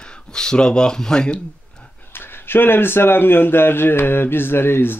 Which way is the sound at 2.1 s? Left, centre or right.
Left.